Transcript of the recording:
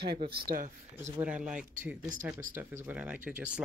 Type of stuff is what I like to, this type of stuff is what I like to just